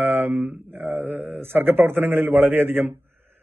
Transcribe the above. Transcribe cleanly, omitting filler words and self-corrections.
സർഗപ്രവർത്തനങ്ങളിൽ വളരെയധികം